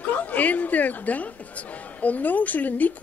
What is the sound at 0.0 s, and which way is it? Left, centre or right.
Speech, left.